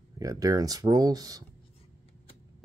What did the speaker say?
We got Darren Sproles.